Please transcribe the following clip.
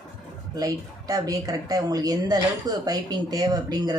லைட்டாக அப்படியே கரெக்டாக உங்களுக்கு எந்த அளவுக்கு பைப்பிங் தேவை அப்படிங்கிறத.